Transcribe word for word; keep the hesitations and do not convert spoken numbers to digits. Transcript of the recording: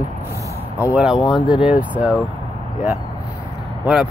On what I wanted to do, so yeah. What I